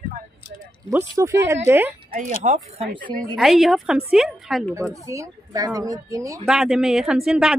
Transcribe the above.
بصوا في قد إيه؟ اي half 50 جنيه. اي half 50، حلو برضه. 50 بعد 100 جنيه. بعد 150 بعد.